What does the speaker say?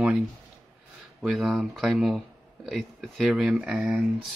Mining with Claymore, Ethereum and